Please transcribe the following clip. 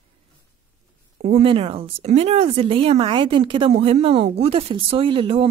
و minerals. Minerals اللي هي معادن كده مهمة موجودة في ال soil اللي هو.